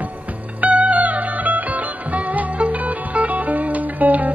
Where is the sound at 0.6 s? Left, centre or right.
Right.